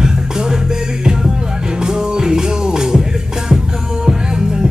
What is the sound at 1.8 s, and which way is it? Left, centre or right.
Music, centre.